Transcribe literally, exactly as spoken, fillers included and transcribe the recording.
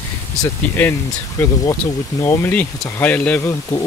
is at the end where the water would normally, at a higher level, go.